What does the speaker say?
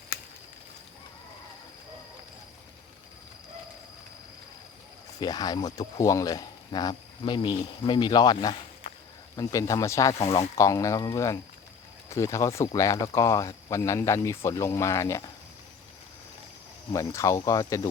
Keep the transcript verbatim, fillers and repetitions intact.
เสียหายหมดทุกพวงเลยนะครับ ไม่มีไม่มีรอดนะ มันเป็นธรรมชาติของลองกองนะครับเพื่อนๆ คือถ้าเขาสุกแล้วแล้วก็วันนั้นดันมีฝนลงมาเนี่ย เหมือนเขาก็จะดู